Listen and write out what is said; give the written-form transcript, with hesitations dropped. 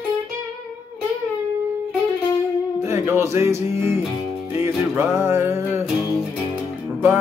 There goes Easy, Easy Rider.